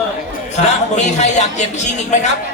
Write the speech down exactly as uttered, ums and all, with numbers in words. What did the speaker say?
และมีใครอยากเจ็บคิงอีกไหมครับ